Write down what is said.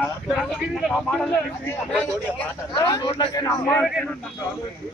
అమ్మ.